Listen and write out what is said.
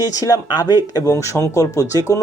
চেয়েছিলাম আবেগ এবং সংকল্প। যে কোনো।